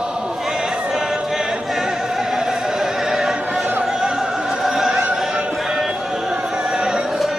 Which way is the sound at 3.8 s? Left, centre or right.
Centre.